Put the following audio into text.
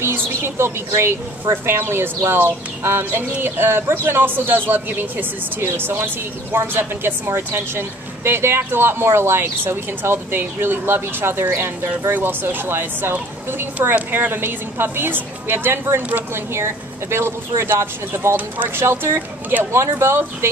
We think they'll be great for a family as well. Brooklyn also does love giving kisses too, so once he warms up and gets some more attention, they act a lot more alike, so we can tell that they really love each other and they're very well socialized. So if you're looking for a pair of amazing puppies, we have Denver and Brooklyn here, available for adoption at the Baldwin Park Shelter. You can get one or both.